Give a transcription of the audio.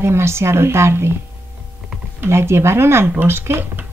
Demasiado tarde. La llevaron al bosque.